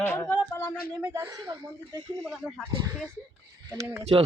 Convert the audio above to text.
Phone করো, বল আমরা নেমে যাচ্ছি, বল মন্দির দেখিনি, বল আমরা হাঁটে, ঠিক আছে, নেমে যাচ্ছি। চল।